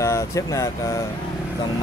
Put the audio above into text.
Chiếc là dòng.